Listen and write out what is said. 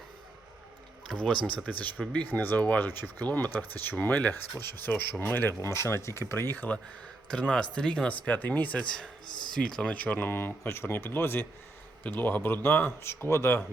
80 тисяч пробіг, не зауважив, чи в кілометрах це, чи в милях. Скоріше всього, що в милях, бо машина тільки приїхала. 13 рік у нас, п'ятий місяць, світло на чорній підлозі, підлога брудна, шкода.